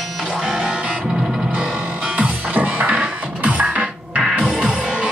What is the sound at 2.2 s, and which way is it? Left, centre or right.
Music, right.